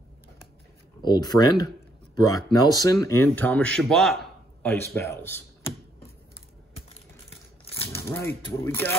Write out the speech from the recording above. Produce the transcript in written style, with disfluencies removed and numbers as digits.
Old friend, Brock Nelson and Thomas Chabot, Ice Battles. All right, what do we got?